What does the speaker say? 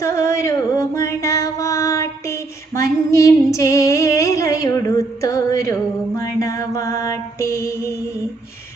മണവാട്ടി, മഞ്ഞിൻ ചേലയുടുത്തൊരു മണവാട്ടി.